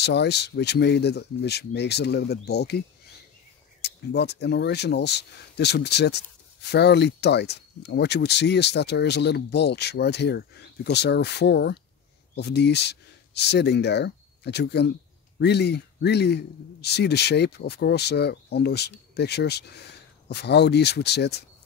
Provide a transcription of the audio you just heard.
Size, which makes it a little bit bulky. But in originals, this would sit fairly tight. And what you would see is that there is a little bulge right here, because there are four of these sitting there, and you can really, really see the shape, of course, on those pictures of how these would sit.